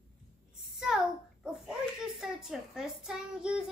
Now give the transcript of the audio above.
So, before you start your first time using